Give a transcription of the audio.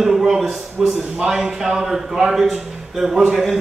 The world is, what's this Mayan calendar garbage that the world's gonna end.